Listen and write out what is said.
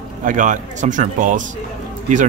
I got some shrimp balls. These are